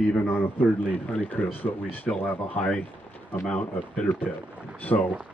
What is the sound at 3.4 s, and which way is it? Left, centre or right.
Speech, left.